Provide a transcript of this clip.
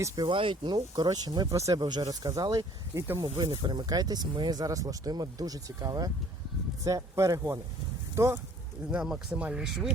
Співають. Ну, коротше, ми про себе вже розказали, і тому ви не перемикайтесь. Ми зараз влаштуємо дуже цікаве. Це перегони. Хто на максимальній швидкості.